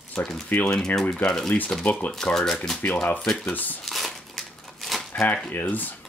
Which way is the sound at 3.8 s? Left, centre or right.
Centre.